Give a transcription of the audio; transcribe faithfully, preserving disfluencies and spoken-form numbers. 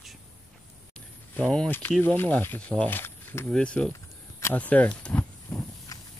Então aqui vamos lá, pessoal. Deixa eu ver se eu acerto.